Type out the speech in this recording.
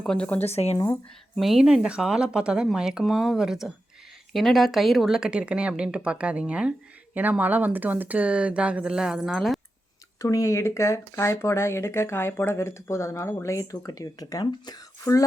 கொஞ்சம் கொஞ்சம் செய்யணும். மெயினாக இந்த ஹாலை பார்த்தா தான் மயக்கமாக வருது. என்னடா கயிறு உள்ளே கட்டியிருக்கனே அப்படின்ட்டு பார்க்காதீங்க. ஏன்னா மழை வந்துட்டு வந்துட்டு இதாகுதுல்ல, அதனால துணியை எடுக்க காயப்போட எடுக்க காயப்போட வெறுத்து போகுது. அதனால உள்ளேயே தூக்கட்டி விட்டுருக்கேன். ஃபுல்லாக.